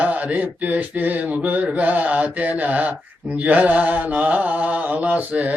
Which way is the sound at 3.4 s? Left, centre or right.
Right.